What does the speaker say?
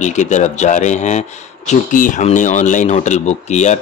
की तरफ जा रहे हैं। चूँकि हमने online hotel book किया।